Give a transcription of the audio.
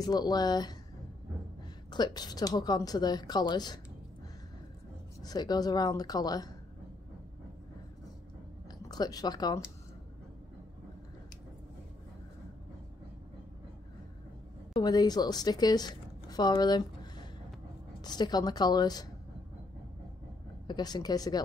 Little clips to hook onto the collars, so it goes around the collar and clips back on. And with these little stickers, four of them, to stick on the collars, I guess in case they get